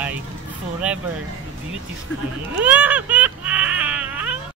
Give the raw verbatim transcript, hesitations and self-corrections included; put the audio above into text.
Forever beautiful.